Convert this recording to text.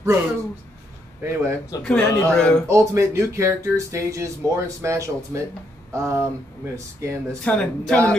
Bros. Anyway. Come at me, bro. Ultimate, new characters, stages, more in Smash Ultimate. I'm going to scan this. Ton of new